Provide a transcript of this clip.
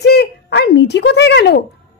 আর মিঠি কোথায় গেল?